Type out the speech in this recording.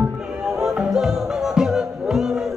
Y hago todo lo que me puedes.